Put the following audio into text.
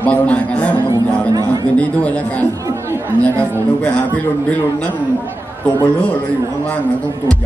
มากมายกันนะครับผมกันในคืนนี้ด้วยแล้วกัน นะครับผม ลงไปหาพี่รุนพี่รุนนั่งตัวเบลอเลยอยู่ข้างล่างนะต้องตัว